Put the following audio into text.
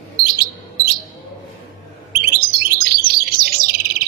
(no speech)